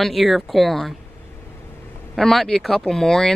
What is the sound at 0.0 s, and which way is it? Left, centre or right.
Speech, centre.